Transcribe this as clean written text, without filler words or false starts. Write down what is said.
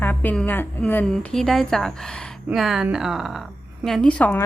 เป็นเงินที่ได้จาก งานที่สอง